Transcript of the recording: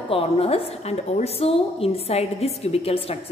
Corners and also inside this cubical structure.